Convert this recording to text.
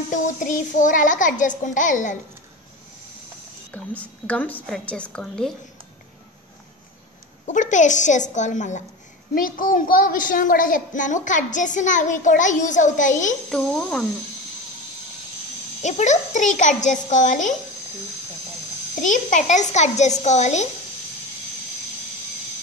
2 3 4 అలా కట్ చేసుకుంటా వెళ్ళాలి. గమ్ స్ప్రెడ్ చేసుకోండి. ఇప్పుడు పేస్ట్ చేసుకోవాలి. మళ్ళీ మీకు ఇంకో విషయం కూడా చెప్తున్నాను, కట్ చేసిన అవి కూడా యూజ్ అవుతాయి. 2 1. ఇప్పుడు 3 కట్ చేసుకోవాలి. 3 పెటల్స్ కట్ చేసుకోవాలి.